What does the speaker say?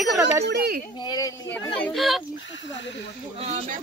Brothers. मेरे लिए।